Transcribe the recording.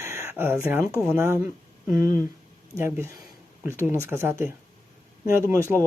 Зранку вона, як би культурно сказати, ну, я думаю, слово.